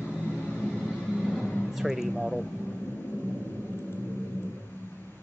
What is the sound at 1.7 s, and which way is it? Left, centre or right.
Speech, centre.